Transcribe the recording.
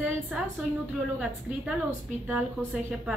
Elsa, soy nutrióloga adscrita al Hospital José G.